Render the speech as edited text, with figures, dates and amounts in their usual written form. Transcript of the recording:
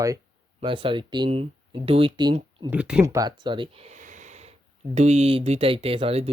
মানে sorry 3 2 3 2 3 5, sorry 2 তারিখ থেকে, সরি।